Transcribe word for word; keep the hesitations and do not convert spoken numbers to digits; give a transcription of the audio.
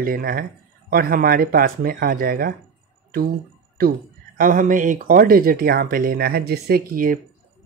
लेना है और हमारे पास में आ जाएगा टू टू। अब हमें एक और डिजिट यहाँ पे लेना है जिससे कि ये।